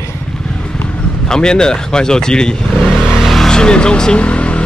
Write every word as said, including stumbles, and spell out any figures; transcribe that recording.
旁边的怪兽肌力训练中心。